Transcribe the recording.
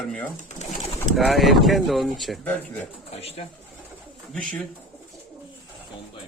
Vermiyor. Daha erken de onun için. Belki de. Kaçta? Dişi. Sondayım.